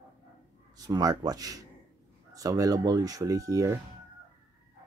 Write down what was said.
smartwatch. It's available usually here.